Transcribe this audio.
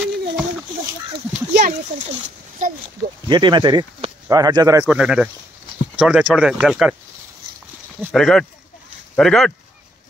ये टीम है तेरी। यार हट जा जरा, इसको नहीं दे, छोड़ दे छोड़ दे, चल कर। Very good very good.